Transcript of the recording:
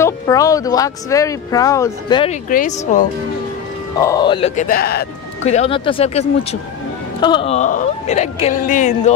So proud, walks very proud, very graceful. Oh, look at that. Cuidado, no te acerques mucho. Oh, mira qué lindo.